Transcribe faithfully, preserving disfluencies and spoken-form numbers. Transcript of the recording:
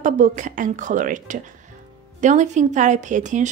A book and color it. The only thing that I pay attention